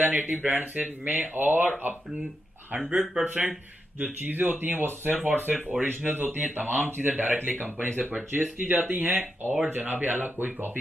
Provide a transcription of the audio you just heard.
80 brand से में और अपन 100% जो चीजें होती हैं वो सिर्फ और सिर्फ ओरिजिनल्स होती हैं। तमाम चीजें डायरेक्टली कंपनी से परचेज की जाती हैं और जनाब आला कोई कॉपी।